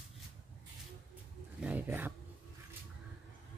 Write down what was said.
Đây rạp.